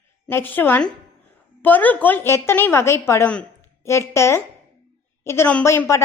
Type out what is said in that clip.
Next one, பொருள்கோள் எத்தனை வகைப்படும்? 8. இது ரொம்ப இம்பார்ட்டன்ட்.